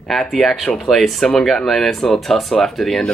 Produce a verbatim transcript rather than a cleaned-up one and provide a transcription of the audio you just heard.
At the actual place. Someone got in a nice little tussle after the end of